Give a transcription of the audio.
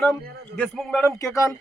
Deshmukh madam Kekan.